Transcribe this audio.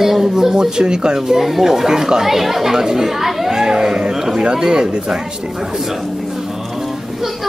この部分も中2階の部分も玄関と同じ、扉でデザインしています。